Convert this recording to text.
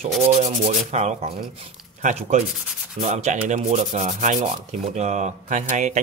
Chỗ mua cánh phao nó khoảng 20 cây. Nó em chạy nên em mua được hai ngọn thì một hai cánh.